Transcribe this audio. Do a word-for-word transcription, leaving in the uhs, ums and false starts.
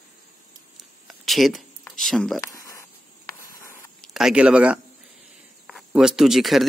छेद शंभर. काय केलं बघा, वस्तूची खरेदी.